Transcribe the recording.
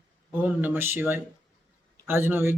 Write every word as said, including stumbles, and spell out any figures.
ઓમ નમઃ શિવાય. આજનો.